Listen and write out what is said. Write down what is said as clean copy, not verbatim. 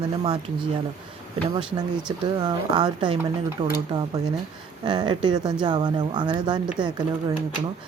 തന്നെ മാറ്റും ചെയ്യാമല്ലോ. പിന്നെ ഭക്ഷണം കഴിച്ചിട്ട് ആ ഒരു ടൈം തന്നെ കിട്ടുള്ളൂ കേട്ടോ. അപ്പോൾ ഇങ്ങനെ 8:25 ആവാനാവും. അങ്ങനെ ഇതാ എന്റെ തേക്കലൊക്കെ കഴിഞ്ഞിരിക്കണു.